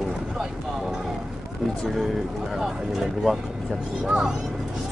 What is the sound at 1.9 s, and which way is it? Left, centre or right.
Speech, centre.